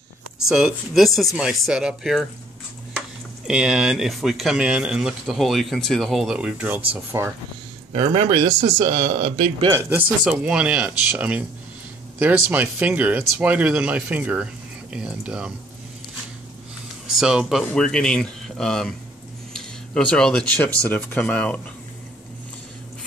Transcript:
So this is my setup here. And if we come in and look at the hole, you can see the hole that we've drilled so far. Now remember, this is a big bit. This is a 1 inch. I mean, there's my finger. It's wider than my finger. And but we're getting, those are all the chips that have come out.